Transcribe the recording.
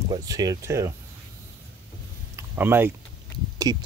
What's here too. I might keep